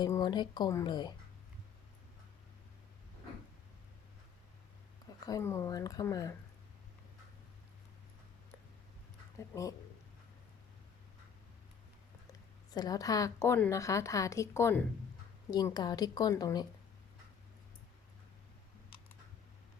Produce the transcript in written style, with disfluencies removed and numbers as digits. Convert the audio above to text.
ม้วนให้กลมเลย ค่อยๆม้วนเข้ามา แบบนี้ เสร็จแล้วทาก้นนะคะ ทาที่ก้น ยิงกาวที่ก้นตรงนี้